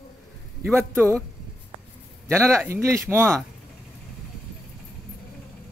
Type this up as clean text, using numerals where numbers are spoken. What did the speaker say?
ಇವತ್ತು ಜನರ ಇಂಗ್ಲೀಷ್ ಮೋಹ.